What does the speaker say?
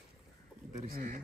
इधर।